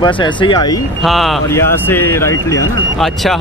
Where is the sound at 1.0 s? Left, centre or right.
Centre.